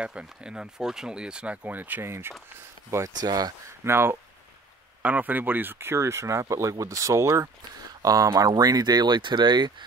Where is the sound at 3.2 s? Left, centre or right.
Right.